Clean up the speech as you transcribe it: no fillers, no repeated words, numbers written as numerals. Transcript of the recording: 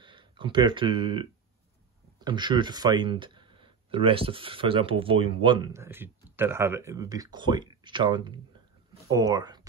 Compared to, I'm sure to find the rest of, for example, volume 1, if you didn't have it, it would be quite challenging. Or